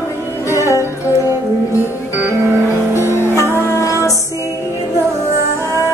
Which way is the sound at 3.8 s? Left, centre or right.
Left.